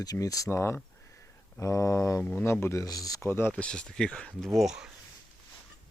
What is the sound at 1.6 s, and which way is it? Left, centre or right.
Mantra, left.